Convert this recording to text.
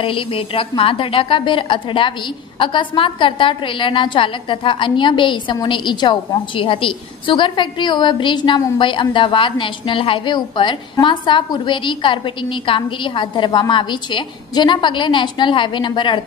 કરેલી બે ટ્રકમાં ધડાકાભેર અથડાવી અકસ્માત કરતા ટ્રેલરના ચાલક તથા અન્ય બે ઈસમોને ઈજાઓ પહોંચી હતી. Sugar factory ઓવરબ્રિજના Mumbai Ahmedabad national highway ઉપર ચોમાસા પૂર્વે રીકાર્પેટિંગની કામગીરી હાથ ધરવામાં આવી છે, જેના પગલે national highway number